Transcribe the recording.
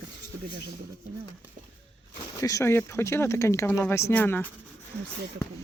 Тобі даже буде, поняла? Ти що, я б хотіла такенька, вона весняна. Ну, все таку.